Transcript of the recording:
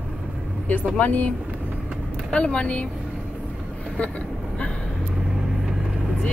Hier ist noch Manni. Hallo Manni.